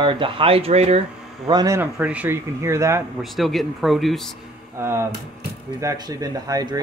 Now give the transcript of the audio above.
Our dehydrator running, I'm pretty sure you can hear that. We're still getting produce. We've actually been dehydrating.